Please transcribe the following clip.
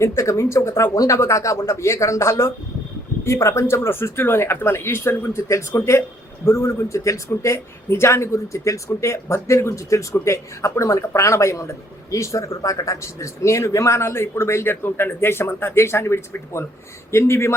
ఇంతకు మించి ఒక ఉండవు కాక ఉండవు ఏ గ్రంథాల్లో. ఈ ప్రపంచంలో సృష్టిలోని అర్థమైన ఈశ్వరుని గురించి తెలుసుకుంటే, గురువుని గురించి తెలుసుకుంటే, నిజాన్ని గురించి తెలుసుకుంటే, భక్తిని గురించి తెలుసుకుంటే అప్పుడు మనకు ప్రాణభయం ఉండదు. ఈశ్వర కృపా కటాక్ష దృష్టి. నేను విమానాల్లో ఇప్పుడు బయలుదేరుతూ ఉంటాను, దేశమంతా, దేశాన్ని విడిచిపెట్టిపోను. ఎన్ని విమానాలు.